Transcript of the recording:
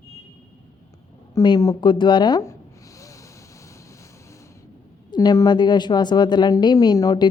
మీ ముక్కు ద్వారా నెమ్మదిగా శ్వాస వదలండి. మీ నోటి.